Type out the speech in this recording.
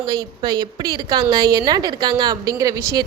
அவங்க இப்போ எப்படி இருக்காங்க, என்னாட்டு இருக்காங்க அப்படிங்கிற விஷயத்தை.